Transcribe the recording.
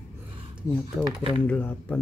Ternyata ukuran 8.